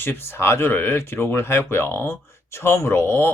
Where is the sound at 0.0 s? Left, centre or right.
Left.